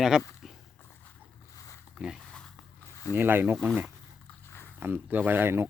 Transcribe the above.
นะครับ นี่ อันนี้ไล่นกมั้งเนี่ย ทำเพื่อไว้ไล่นก